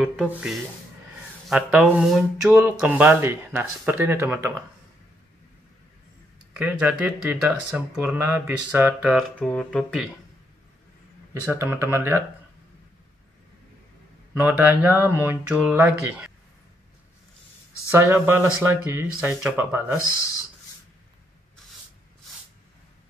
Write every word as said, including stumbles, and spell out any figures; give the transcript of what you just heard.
Tutupi atau muncul kembali. Nah, seperti ini teman-teman. Oke, jadi tidak sempurna bisa tertutupi. Bisa teman-teman lihat, nodanya muncul lagi. Saya balas lagi, saya coba balas.